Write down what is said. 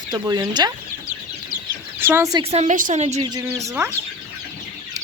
Hafta boyunca. Şu an 85 tane civcivimiz var.